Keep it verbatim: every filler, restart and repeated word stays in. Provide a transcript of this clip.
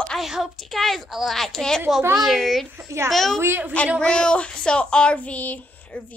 I hope you guys like it. Well, Bye. Weird. Boo Yeah, we, we and don't Roo. So R V or V.